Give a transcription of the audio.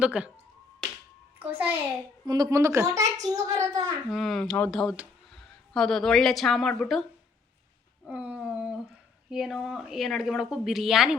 ಮುಂದಕ್ಕೆ. ಮುಂದಕ್ಕೆ ಮುಂದಕ್ಕೆ. ಹೌದು ಹೌದು ಹೌದು ಹೌದು. ಒಳ್ಳೆ ಚಹಾ ಮಾಡಿಬಿಟ್ಟು ಏನೋ ಏನು ಅಡುಗೆ ಮಾಡೋಕು, ಬಿರಿಯಾನಿ.